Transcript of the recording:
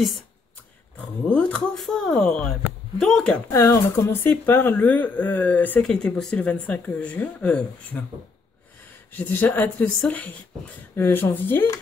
Trop, trop fort. Donc, on va commencer par le celle qui a été postée le 25 juin. Juin. J'ai déjà hâte le soleil. Le janvier.